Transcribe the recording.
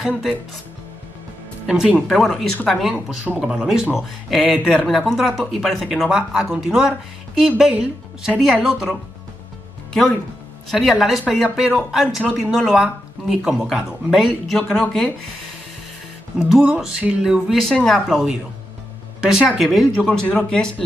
Gente, en fin, pero bueno, Isco también, pues es un poco más lo mismo. Termina contrato y parece que no va a continuar. Y Bale sería el otro que hoy sería la despedida, pero Ancelotti no lo ha ni convocado. Bale, yo creo que dudo si le hubiesen aplaudido. Pese a que Bale yo considero que es